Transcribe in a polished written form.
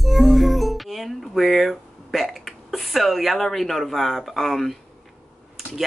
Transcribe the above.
And we're back. So y'all already know the vibe.